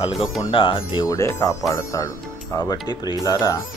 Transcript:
కలగకుండా దేవుడే కాపాడతాడు. కాబట్టి ప్రియులారా,